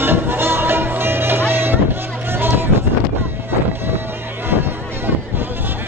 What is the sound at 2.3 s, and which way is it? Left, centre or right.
Vehicle, right.